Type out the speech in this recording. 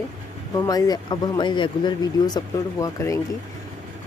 अब हमारी regular videos upload हुआ करेंगी।